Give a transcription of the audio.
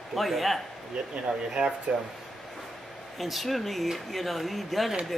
Oh, yeah. You know, you'd have to. And certainly, you know, he done it.